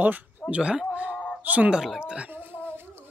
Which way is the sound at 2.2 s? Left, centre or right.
Right.